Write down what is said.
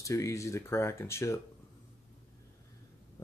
Too easy to crack and chip.